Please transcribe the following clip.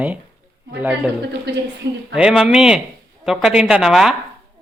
లడ్డూలు. తుక్కు చేసింది. ఏ మమ్మీ, తొక్క తింటానావా?